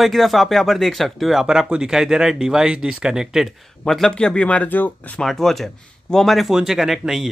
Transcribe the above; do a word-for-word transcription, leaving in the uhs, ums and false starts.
एक तरफ आप यहाँ पर देख सकते हो, यहाँ पर आपको दिखाई दे रहा है डिवाइस डिस्कनेक्टेड, मतलब कि अभी हमारा जो स्मार्ट वॉच है वो हमारे फ़ोन से कनेक्ट नहीं है।